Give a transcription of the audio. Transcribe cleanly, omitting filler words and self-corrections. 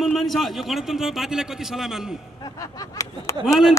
मनमानी छ। यो गणतन्त्रवादीलाई कति सल्लाह मान्नु? उहाँलाई।